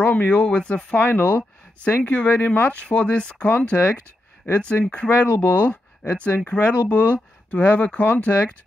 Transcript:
Romeo with the final. Thank you very much for this contact. It's incredible. It's incredible to have a contact.